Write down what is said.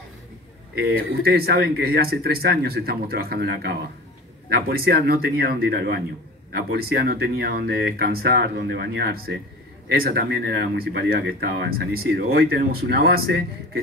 Ustedes saben que desde hace 3 años estamos trabajando en la cava. La policía no tenía dónde ir al baño. La policía no tenía dónde descansar, dónde bañarse. Esa también era la municipalidad que estaba en San Isidro. Hoy tenemos una base que